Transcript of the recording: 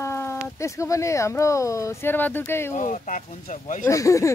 त्यसको पनि हाम्रो शेरबहादुरकै ऊ ताक हुन्छ भइसक्यो।